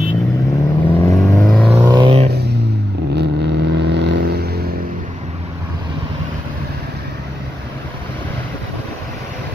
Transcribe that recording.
(no speech)